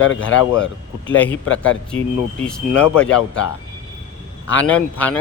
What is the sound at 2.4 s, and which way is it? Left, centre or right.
Speech, centre.